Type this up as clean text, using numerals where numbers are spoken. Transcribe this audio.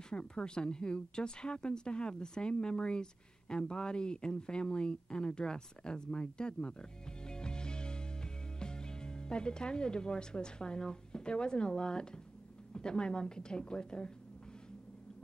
Different person who just happens to have the same memories and body and family and address as my dead mother. By the time the divorce was final, there wasn't a lot that my mom could take with her.